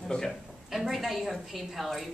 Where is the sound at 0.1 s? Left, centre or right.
Centre.